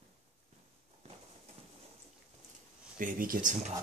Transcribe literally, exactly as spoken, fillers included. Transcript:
Baby, get some pop.